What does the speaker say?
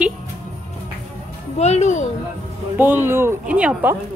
Bolu. Bolu. Ini apa?